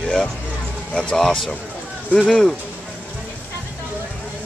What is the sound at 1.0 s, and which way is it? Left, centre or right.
Speech, centre.